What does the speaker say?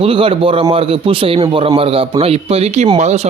புது கார்டு போடுற மாதிரி இருக்குது, புதுசாக இஎம்ஐ போடுற மாதிரி இருக்குது அப்படின்னா இப்போதைக்கு மொதல்.